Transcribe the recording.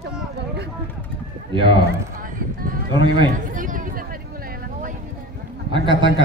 Yo. Tolong mai. Angkat, angkat.